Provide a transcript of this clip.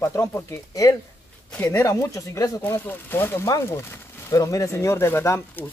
Patrón, porque él genera muchos ingresos con estos mangos. Pero mire, señor, de verdad,